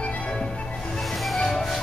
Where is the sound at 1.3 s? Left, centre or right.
Centre.